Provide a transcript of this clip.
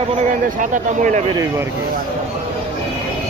মনে করেন যে 7-8টা মহিলা বেরোইব আর কি।